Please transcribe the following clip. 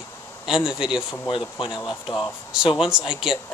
End the video from where the point I left off. So once I get